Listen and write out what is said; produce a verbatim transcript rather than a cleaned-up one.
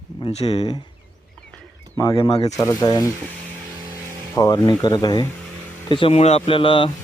म्हणजे मागे मागे चालत आहे आणि फवारणी करत आहे. त्याच्यामुळे आपल्याला.